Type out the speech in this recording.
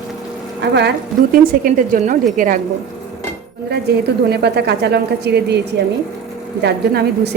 আবার 2-3 সেকেন্ডের জন্য ঢেকে রাখবো। বন্ধুরা, যেহেতু ধনে পাতা কাঁচা লঙ্কা চিড়ে দিয়েছি আমি, যার জন্য আমি 2